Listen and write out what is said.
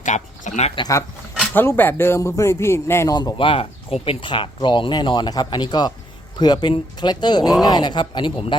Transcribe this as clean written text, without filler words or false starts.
กลับสำนักนะครับ ถ้ารูปแบบเดิมเพื่อนๆพี่แน่นอนผมว่าคงเป็นถาดรองแน่นอนนะครับ อันนี้ก็เผื่อเป็น character ง่ายๆนะครับ อันนี้ผมได้